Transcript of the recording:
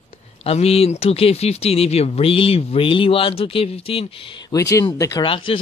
I mean, 2K15, if you really, really want 2K15, which in the characters.